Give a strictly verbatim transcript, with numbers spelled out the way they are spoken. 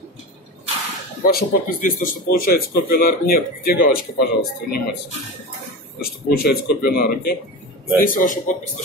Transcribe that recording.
Ваша подпись здесь, то, что получается копия на... Нет, где галочка, пожалуйста, внимательно. То, что получается копия на руки. Да. Здесь ваша подпись, то,